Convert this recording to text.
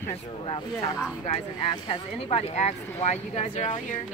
Principal out to talk to you guys and ask, has anybody asked why you guys are out here?